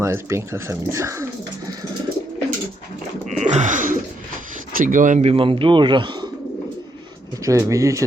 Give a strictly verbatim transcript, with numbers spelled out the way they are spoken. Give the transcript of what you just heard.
Jest piękna samica. Tych gołębi mam dużo. Tutaj widzicie.